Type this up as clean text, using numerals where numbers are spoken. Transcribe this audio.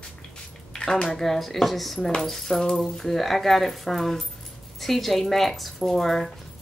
Oh my gosh, it just smells so good. I got it from TJ Maxx for